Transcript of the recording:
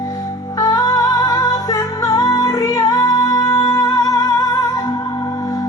Ave Maria.